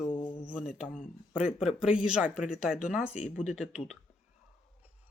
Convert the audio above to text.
Вони там приїжджай, прилітай до нас і будете тут.